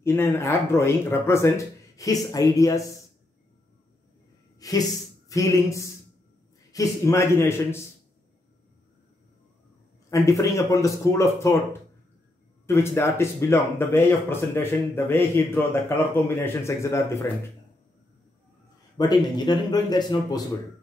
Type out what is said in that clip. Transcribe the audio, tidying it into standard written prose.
In an art drawing represent his ideas, his feelings, his imaginations, and differing upon the school of thought to which the artist belongs, the way of presentation, the way he draw, the color combinations, etc. are different. But in engineering drawing, that's not possible.